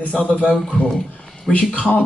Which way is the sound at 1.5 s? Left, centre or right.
Left.